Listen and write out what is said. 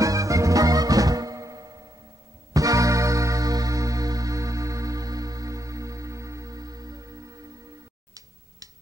(no speech)